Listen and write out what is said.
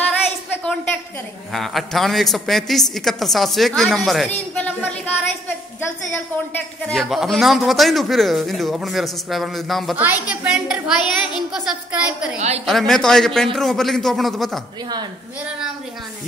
रहा है, इस पे कांटेक्ट करें। हाँ, 9813571701 ये नंबर है। स्क्रीन पे नंबर लिखा रहा है, इस पे जल्द से जल्द कांटेक्ट करें। ये अपना नाम तो बता ही दो फिर, इंदु अपने मेरा सब्सक्राइबर नाम बता। आई के पेंटर भाई हैं, इनको सब्सक्राइब करें। अरे मैं तो आई के पेंटर हूँ पर, लेकिन तू अपना तो बता। रिहान। मेरा नाम रिहान है।